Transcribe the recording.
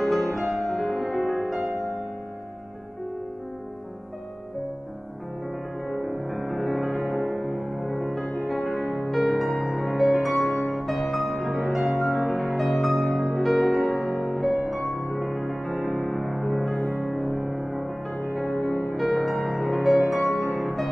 (no speech)